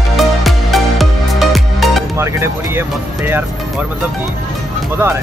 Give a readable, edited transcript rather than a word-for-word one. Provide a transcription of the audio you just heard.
Market है पूरी, है मस्त है यार, और मतलब कि मज़ा आ रहा है।